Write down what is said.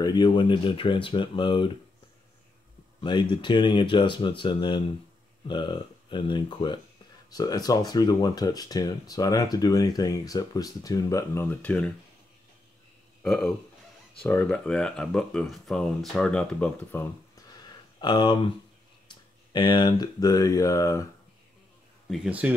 Radio went into transmit mode, made the tuning adjustments, and then quit. So that's all through the OneTouch Tune. So I don't have to do anything except push the tune button on the tuner. Uh-oh. Sorry about that. I bumped the phone. It's hard not to bump the phone. And you can see